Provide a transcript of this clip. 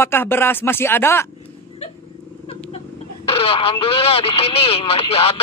Apakah beras masih ada? Alhamdulillah di sini masih ada.